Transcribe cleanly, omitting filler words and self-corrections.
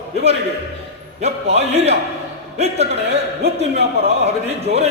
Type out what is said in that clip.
ಇವರಿಗೆ. ಯಪ್ಪ ಹಿರಿಯ, ಇತ್ತ ಕಡೆ ಮುತ್ತಿನ ವ್ಯಾಪಾರ ಅಗದಿ ಜೋರೇ.